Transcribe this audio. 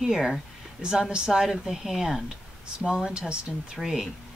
Here is on the side of the hand, small intestine 3.